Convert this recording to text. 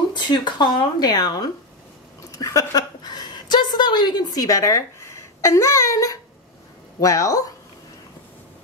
To calm down, just so that way we can see better. And then, well,